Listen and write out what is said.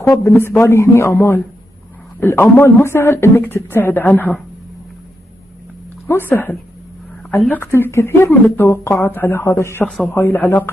بالنسبة لي هني آمال، الآمال مو سهل إنك تبتعد عنها، مو سهل. علقت الكثير من التوقعات على هذا الشخص أو هاي العلاقة.